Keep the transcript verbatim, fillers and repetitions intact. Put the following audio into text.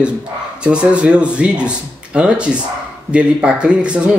Se vocês verem os vídeos antes dele ir para a clínica, vocês vão